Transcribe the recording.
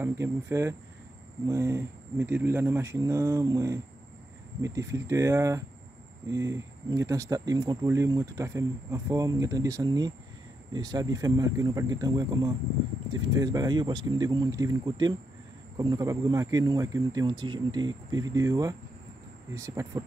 M gen pou m fè, mwen mete lwil la nan machin nan, mwen mete filtè a, e m gentan start li, m kontwole, m wè tout afè m anfòm, m gentan desann li. E sa byen fè m mal ke nou pa t gentan wè kòman m te fin fè rès bagay yo, paske m te gen moun ki te vin kote m. Kòm nou kapab remake, nou wè ke m te yon ti, m te koupe videyo a. E se pa t fòt.